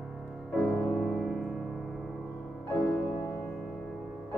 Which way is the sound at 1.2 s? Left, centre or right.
Centre.